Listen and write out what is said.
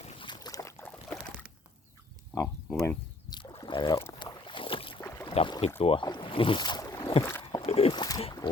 เอาโมเมนต์ ไปแล้ว จับผิดตัวนี่